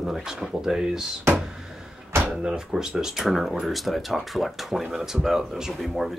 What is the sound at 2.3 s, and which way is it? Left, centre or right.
Speech, centre.